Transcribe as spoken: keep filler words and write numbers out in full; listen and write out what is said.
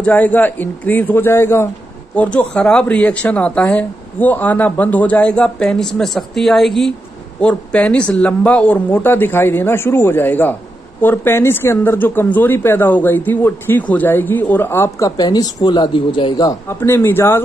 जाएगा, इंक्रीज हो जाएगा और जो ख़राब रिएक्शन आता है वो आना बंद हो जाएगा। पेनिस में सख्ती आएगी और पेनिस लंबा और मोटा दिखाई देना शुरू हो जाएगा और पेनिस के अंदर जो कमजोरी पैदा हो गई थी वो ठीक हो जाएगी और आपका पेनिस फौलादी हो जाएगा। अपने मिजाज।